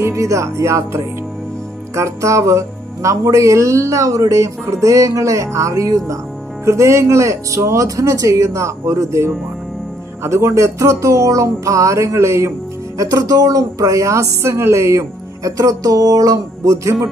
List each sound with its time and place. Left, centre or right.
0.1 s speech: right
2.0 s music: right
6.6 s speech: right
10.2 s music: right